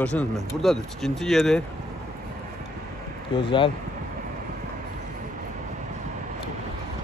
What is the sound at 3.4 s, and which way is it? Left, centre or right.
Speech, centre.